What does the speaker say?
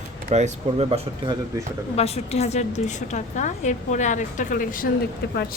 Price পড়বে 62,200 টাকা। 62,200 টাকা। এরপরে আরেকটা কালেকশন দেখতে পাচ্ছি।